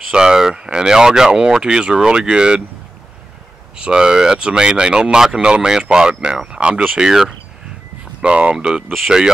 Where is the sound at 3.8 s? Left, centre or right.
Centre.